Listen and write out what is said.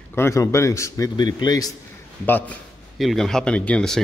Connecting bearings need to be replaced, but it can happen again the same.